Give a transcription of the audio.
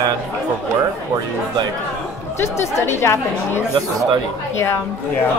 For work, or you like Just to study Japanese. Just to study? Yeah. Yeah.